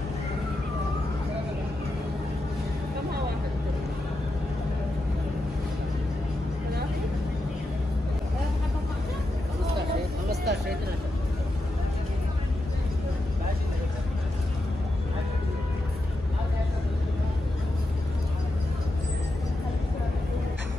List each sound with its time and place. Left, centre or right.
10.3 s vehicle: right